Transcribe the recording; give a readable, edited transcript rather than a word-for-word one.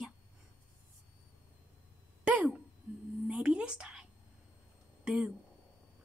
Boo! Maybe this time. Boo.